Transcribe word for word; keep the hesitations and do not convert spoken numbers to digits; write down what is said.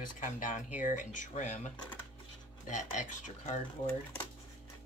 Just come down here and trim that extra cardboard.